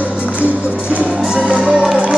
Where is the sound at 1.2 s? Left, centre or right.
Centre.